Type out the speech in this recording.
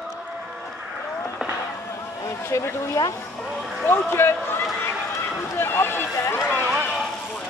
Zo bedoel je? Bootje! Moet opschieten, hè?